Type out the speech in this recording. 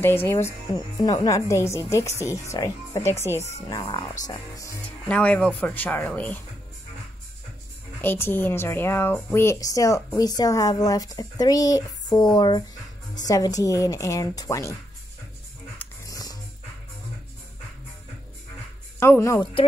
Daisy. It was, no, not Daisy, Dixie, sorry. But Dixie is now out, so. Now I vote for Charlie. 18 is already out. We still have left 3, 4, 17, and 20. Oh no, 3.